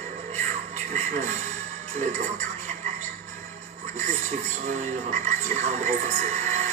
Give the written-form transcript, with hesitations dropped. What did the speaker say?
Il faut que tu m'aides. Tu m'aides. Nous devons tourner la page. Où tout ce qu'on vit appartiendra au passé.